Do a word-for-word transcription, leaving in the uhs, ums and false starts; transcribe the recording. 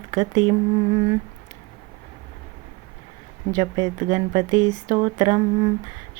गतिम्. जपेत गणपती स्तोत्रं.